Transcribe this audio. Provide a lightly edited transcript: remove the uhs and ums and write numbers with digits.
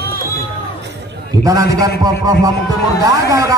Kita nantikan Porprov Lampung Timur gagal.